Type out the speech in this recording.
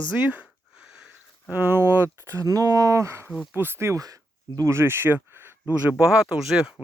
От, но пустив дуже ще дуже багато, вже.